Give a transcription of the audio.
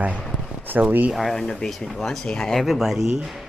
Right. So we are on the basement one. Say hi, everybody.